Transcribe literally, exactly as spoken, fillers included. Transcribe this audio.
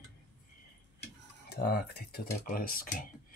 Tak, teď to takhle hezky.